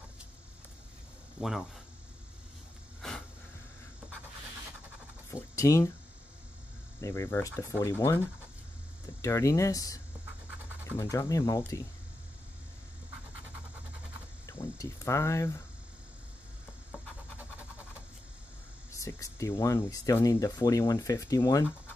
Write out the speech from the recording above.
One off. 14. They reversed to 41. The dirtiness. Come on, drop me a multi. 25. 61. We still need the 4151.